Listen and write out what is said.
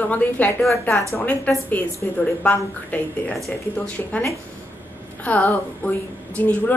আমাদের এই ফ্ল্যাটেও একটা আছে, অনেকটা স্পেস ভেতরে বাঙ্ক টাইপের আছে আর কি, তো সেখানে ওই জিনিসগুলো।